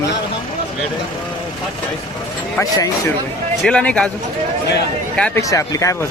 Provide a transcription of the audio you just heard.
580 रुपये. दिला नाही का अजून? काय अपेक्षा आहे आपली? काय भाव?